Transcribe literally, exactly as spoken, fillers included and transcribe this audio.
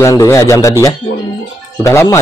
Belanda ya jam tadi ya. Hmm. Sudah lama.